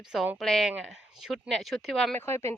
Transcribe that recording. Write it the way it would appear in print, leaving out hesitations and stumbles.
12 แปลงอ่ะ ชุดเนี่ยชุดที่ว่าไม่ค่อยเป็น